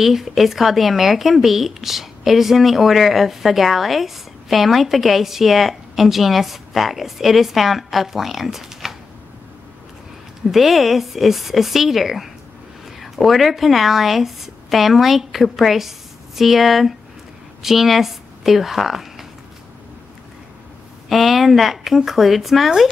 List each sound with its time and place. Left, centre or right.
0.0 s speech: centre
10.5 s speech: centre
21.1 s speech: centre